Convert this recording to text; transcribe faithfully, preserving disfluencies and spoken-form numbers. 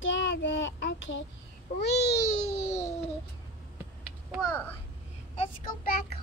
Get it. Okay. Wee! Whoa. Let's go back.